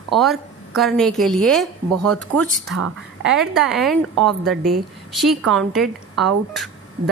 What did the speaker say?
और करने के लिए बहुत कुछ था। At the end of the day she counted out.